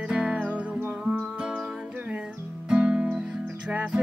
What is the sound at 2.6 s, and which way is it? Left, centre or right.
Music, centre.